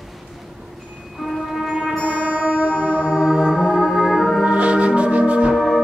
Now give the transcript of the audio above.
(no speech)